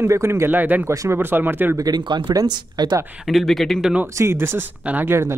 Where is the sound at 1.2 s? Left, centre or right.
Right.